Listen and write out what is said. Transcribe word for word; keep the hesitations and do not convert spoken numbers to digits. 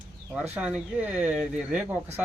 వర్షానికి ఇది రేకు ఒకసారి.